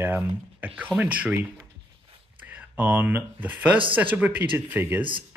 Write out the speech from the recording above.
A commentary on the first set of repeated figures.